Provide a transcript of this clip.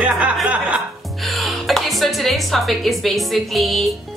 Okay, so today's topic is basically